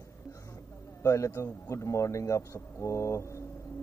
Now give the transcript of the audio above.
पहले तो good morning आप सबको।